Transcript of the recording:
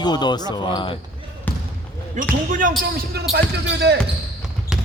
이거 넣었어. 와. 요 동근이 형 좀 힘들어도 빨리 뛰어줘야 돼.